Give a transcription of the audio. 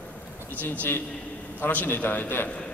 一日楽しんでいただいて。